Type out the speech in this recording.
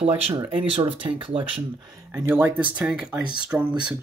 Collection or any sort of tank collection, and you like this tank, I strongly suggest.